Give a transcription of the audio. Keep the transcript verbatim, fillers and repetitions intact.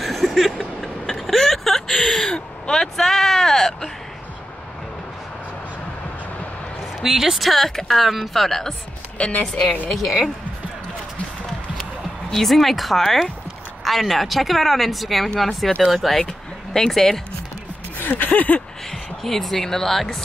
What's up? We just took um, photos in this area here. Using my car? I don't know. Check them out on Instagram if you want to see what they look like. Thanks, Aid. He hates doing the vlogs.